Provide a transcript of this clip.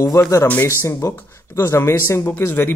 Over the Ramesh Singh book, because Ramesh Singh book is very